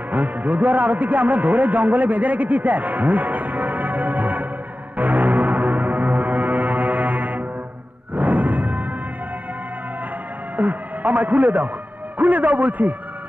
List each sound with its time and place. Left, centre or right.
0.1 s a man's voice: right
4.9 s music: right
10.5 s music: right
12.2 s a man's voice: right